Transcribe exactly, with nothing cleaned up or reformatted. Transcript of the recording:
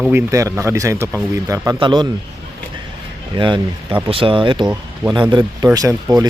Winter, naka-design to pang winter. Pantalon. Yan. Tapos uh, ito, one hundred percent poly.